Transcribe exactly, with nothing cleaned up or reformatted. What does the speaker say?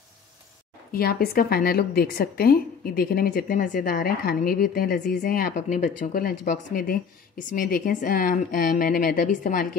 ये आप इसका फाइनल लुक देख सकते हैं। ये देखने में जितने मज़ेदार हैं, खाने में भी उतने लजीज हैं। आप अपने बच्चों को लंच बॉक्स में दें। इसमें देखें, मैंने मैदा भी इस्तेमाल किया।